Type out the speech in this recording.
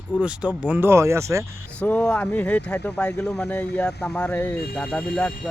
উৰুচটো বন্ধ হৈ আছে। চ' আমি সেই ঠাইটো পাই গ'লোঁ। মানে ইয়াত আমাৰ এই দাদাবিলাক।